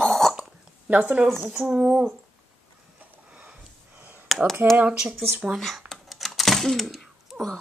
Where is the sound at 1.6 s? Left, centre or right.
Centre.